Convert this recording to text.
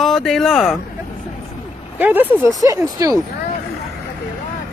All day long. Girl, this is a sitting stoop.